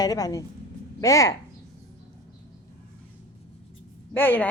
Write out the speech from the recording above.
ได้ป่ะนี่ แบ้ แบ้อยู่ไหน